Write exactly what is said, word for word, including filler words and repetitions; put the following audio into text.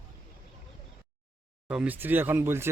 তো মিস্ত্রি এখন বলছে।